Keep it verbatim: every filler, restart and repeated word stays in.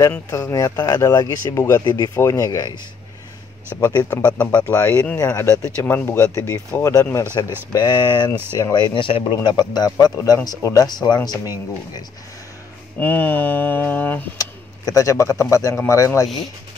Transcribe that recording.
Dan ternyata ada lagi si Bugatti Divo-nya guys. Seperti tempat-tempat lain yang ada tuh cuman Bugatti Divo dan Mercedes-Benz. Yang lainnya saya belum dapat-dapat, udah udah selang seminggu guys. Hmm, kita coba ke tempat yang kemarin lagi.